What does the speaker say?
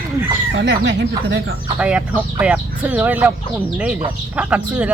ตอนแรกแม่เห็นเป็นตัวใดก็ 868ซื้อไว้แล้วปุ่นเลยเดี๋ยวพากันซื้อแล้ว